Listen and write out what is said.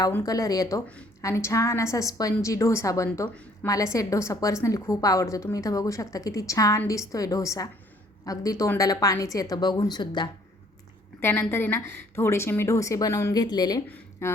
Brown colour येतो आणि छान असा स्पंजी डोसा बनतो. मला सेट डोसा पर्सनली खूप आवडतो. तुम्ही इथं बघू शकता किती छान दिसतोय डोसा, अगदी तोंडाला पाणीच येतं बघूनसुद्धा. त्यानंतर आहे ना थोडेसे मी डोसे बनवून घेतलेले.